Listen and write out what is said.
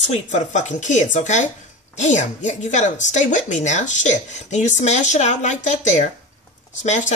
Sweet for the fucking kids, okay? Damn, you gotta stay with me now. Shit. Then you smash it out like that there. Smash that.